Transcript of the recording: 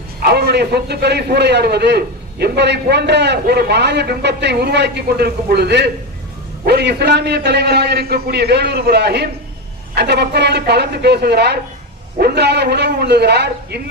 அவருடைய சொத்துக்களை சூறையாடுவது என்பதை போன்ற ஒரு மாய பிம்பத்தை உருவாக்கி கொண்டிருக்கும் பொழுது ஒரு இஸ்லாமிய தலைவராக இருக்கக்கூடிய வேலூர் இப்ராஹிம் அந்த மக்களோடு கலந்து பேசுகிறார், ஒன்றாக உணவு உண்ணுகிறார்.